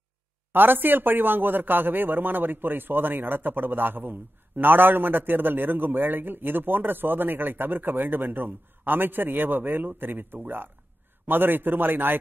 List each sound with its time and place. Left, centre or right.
0.5 s speech: right